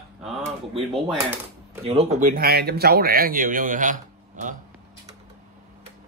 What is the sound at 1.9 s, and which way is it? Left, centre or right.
A man's voice, right.